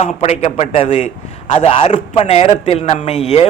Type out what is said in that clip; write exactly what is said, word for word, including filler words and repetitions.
படைக்கப்பட்டது. அது அற்ப நேரத்தில் நம்மை.